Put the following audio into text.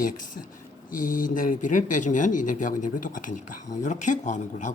이 넓이를 빼주면 이 넓이하고 이 넓이 똑같으니까 이렇게 구하는 걸로 하고.